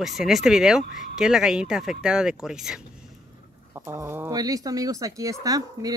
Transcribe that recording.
Pues en este video, que es la gallinita afectada de coriza. Pues listo, amigos, aquí está. Miren.